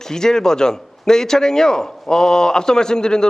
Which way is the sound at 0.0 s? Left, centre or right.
Centre.